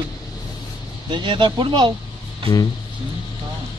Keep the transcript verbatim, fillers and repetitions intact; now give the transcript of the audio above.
Tenho é de dar por mal. Hı.